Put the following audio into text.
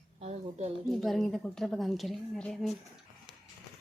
அதை கொட்டு. இங்கே பாருங்க, இதை கொட்டுறப்ப காமிக்கிறேன். நிறைய மீன்.